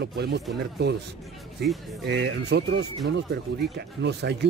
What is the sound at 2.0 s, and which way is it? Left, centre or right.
Speech, right.